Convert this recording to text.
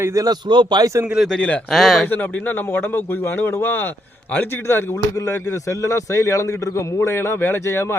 இதெல்லாம் ஸ்லோ பாய்சன்ங்கிறது தெரியல. Slow poison அப்படின்னா நம்ம உடம்ப அணு அணுவா அழிச்சுக்கிட்டு தான் இருக்கு. உள்ளுக்குள்ள இருக்கிற செல்லெல்லாம் செயல் இழந்துகிட்டு இருக்கும். மூளையெல்லாம் வேலை செய்யாம.